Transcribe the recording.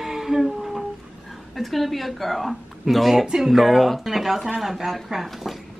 It's gonna be a girl. No, Team no. girl. Like I was having a bad cramp.